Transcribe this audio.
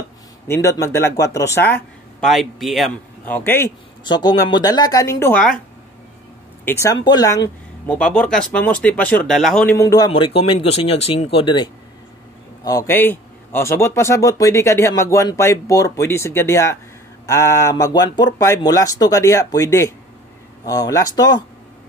Nindot magdalag 4 sa 5 PM. Okay? So kung nga modala kaning duha, example lang, mo pabor kas pamusti pa sure, dalahon nimong duha, mo recommend ko sa inyo og 5 dire. Okay? O sabot pasabot, pwede ka diha mag 154, pwede sad ka diha mag 145, mo lasto ka diha, pwede. O lasto.